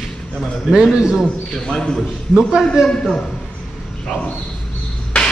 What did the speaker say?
É, mas menos um. Tem mais duas. Não perdemos então. Calma.